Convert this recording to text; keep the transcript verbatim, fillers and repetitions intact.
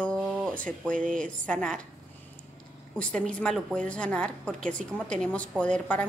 Se puede sanar. Usted misma lo puede sanar, porque así como tenemos poder para